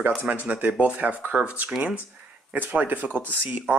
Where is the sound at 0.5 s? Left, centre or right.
Right.